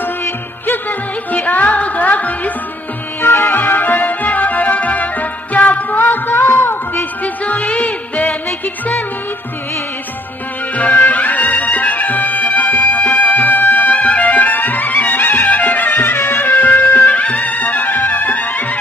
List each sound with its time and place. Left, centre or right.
0.7 s music: left
3.2 s music: left
7.4 s music: left
10.8 s music: left
15.9 s music: left
16.6 s music: left